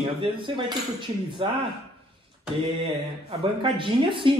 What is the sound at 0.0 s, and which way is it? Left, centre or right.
A man's voice, centre.